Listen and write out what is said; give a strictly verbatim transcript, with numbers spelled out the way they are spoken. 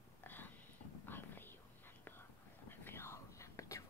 Um, hopefully you remember. Hopefully I'll remember to